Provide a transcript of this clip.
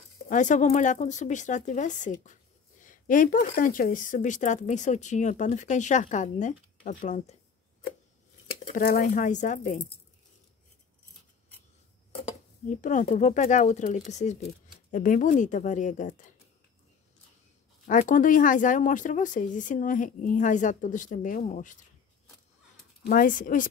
Aí só vou molhar quando o substrato estiver seco. E é importante, ó, esse substrato bem soltinho, para não ficar encharcado, né? A planta. Para ela enraizar bem. E pronto, eu vou pegar outra ali para vocês verem. É bem bonita a variegata. Aí quando enraizar eu mostro a vocês. E se não enraizar todas também eu mostro. Mas eu